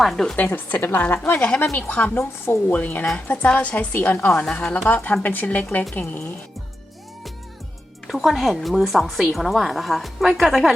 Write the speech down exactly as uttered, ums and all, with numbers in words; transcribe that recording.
หวานดูดเต็งเสร็จเรียบร้อยแล้วหวานอยากให้มันมีความนุ่มฟูอะไรเงี้ยนะก็จะเราใช้สีอ่อนๆนะคะ แล้วก็ทำเป็นชิ้นเล็กๆอย่างนี้ ทุกคนเห็นมือสองสีของน้ำหวานปะคะมันเกิดจาก